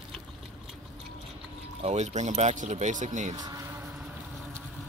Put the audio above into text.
Always bring them back to their basic needs.